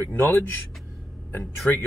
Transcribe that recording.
Acknowledge and treat